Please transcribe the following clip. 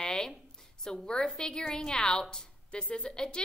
So we're figuring out, this is addition.